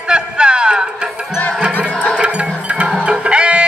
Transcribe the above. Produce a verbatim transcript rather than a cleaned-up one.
Sasa.